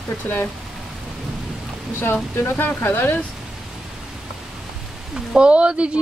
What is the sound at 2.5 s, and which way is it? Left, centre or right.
Speech, left.